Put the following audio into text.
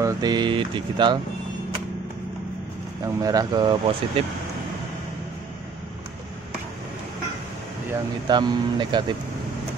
Multi digital, yang merah ke positif, yang hitam negatif.